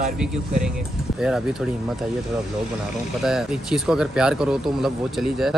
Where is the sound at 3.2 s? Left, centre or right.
Centre.